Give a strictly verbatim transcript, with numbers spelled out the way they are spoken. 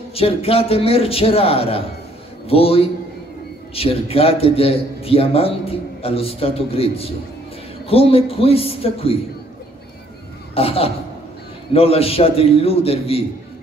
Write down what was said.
Cercate merce rara, voi cercate de diamanti allo stato grezzo, come questa qui. Ah, non lasciate illudervi.